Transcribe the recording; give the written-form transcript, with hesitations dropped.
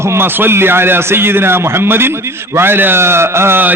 സ്വല്ലി അലാ സയ്യിദിനാ മുഹമ്മദിൻ വഅലാ.